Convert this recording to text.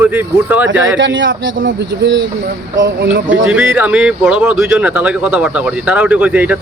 Vote পাওয়া যায় আর কি। এটা নিয়ে আপনি কোনো বিজেপির অন্য বিজেপির আমি বড় বড় দুইজন নেতার লগে কথাবার্তা করছি, তারা উঠে কইছে এটা।